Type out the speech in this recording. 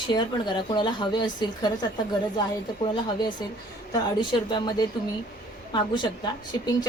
Share पण करा. कोणाला हवे असतील, खरंच आता गरज आहे तर कोणाला हवे असेल तर 250 रुपयामध्ये तुम्ही मागू शकता. शिपिंग.